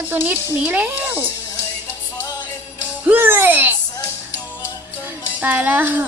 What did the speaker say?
ตัวนิดหนีแล้ว เฮ้ย ตายแล้ว